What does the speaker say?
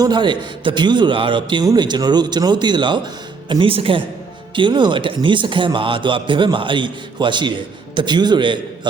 န်းထားတဲ့ The View ဆိုတာကတော့ပြင်ဦးလွင်ကျွန်တော်တို့သိသလောက်အနီးစခန်းပြင်ဦးလွင်အနီးစခန်းမှာသူကဘယ်ဘက်မှာအဲ့ဒီဟိုဟာရှိတယ် The View ဆိုတဲ့။